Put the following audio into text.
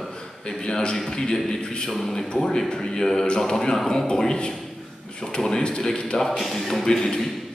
Eh bien, j'ai pris l'étui sur mon épaule et puis j'ai entendu un grand bruit. Je me suis retourné, c'était la guitare qui était tombée de l'étui.